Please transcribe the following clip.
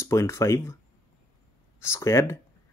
6.5 squared.